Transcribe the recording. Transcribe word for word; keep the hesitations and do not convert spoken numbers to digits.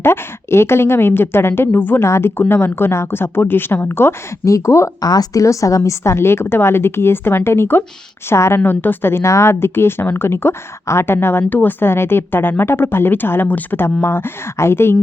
ఏకలింగం ఏం చెప్తాడంటే, నువ్వు నా దిక్కున్నావు అనుకో, నాకు సపోర్ట్ చేసినావు అనుకో, నీకు ఆస్తిలో సగం ఇస్తాను, లేకపోతే వాళ్ళ దిక్కు చేస్తావంటే నీకు షారన్న వంతు వస్తుంది, నా దిక్కు చేసినావు అనుకో నీకు ఆటన్న వంతు వస్తుంది అని అయితే చెప్తాడనమాట. అప్పుడు పల్లవి చాలా మురిసిపోతుంది, అమ్మ అయితే.